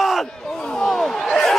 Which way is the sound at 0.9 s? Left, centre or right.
Centre.